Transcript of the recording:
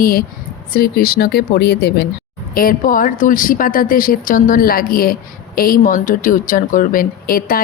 নিয়ে শ্রীকৃষ্ণকে পরিয়ে দেবেন। এরপর তুলসী পাতাতে শ্বেতচন্দন লাগিয়ে এই মন্ত্রটি উচ্চারণ করবেন, এতা।